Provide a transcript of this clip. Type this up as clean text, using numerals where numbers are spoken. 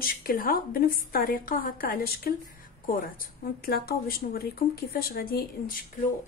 نشكلها بنفس الطريقة هكا على شكل كرات، ونتلاقاو باش نوريكم كيفاش غادي نشكلوا.